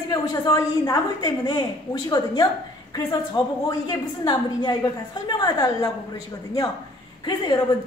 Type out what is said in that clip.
집에 오셔서 이 나물 때문에 오시거든요. 그래서 저보고 이게 무슨 나물이냐 이걸 다 설명해달라고 그러시거든요. 그래서 여러분.